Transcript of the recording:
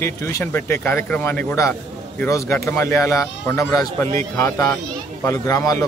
tuition పెట్టే కార్యక్రమాన్ని కూడా ఈరోజు గట్లమల్యాల, కొండంరాజుపల్లి, ఖాతా పలు గ్రామాల్లో